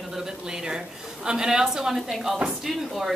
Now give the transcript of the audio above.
A little bit later. And I also want to thank all the student orgs.